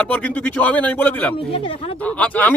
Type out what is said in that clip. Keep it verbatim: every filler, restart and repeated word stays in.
তারপর কিন্তু কিছু হবে না, আমি বলে দিলাম। আমি।